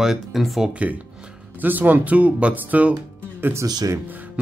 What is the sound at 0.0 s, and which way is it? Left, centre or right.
Speech, centre.